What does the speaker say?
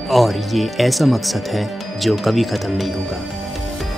और ये ऐसा मकसद है जो कभी ख़त्म नहीं होगा।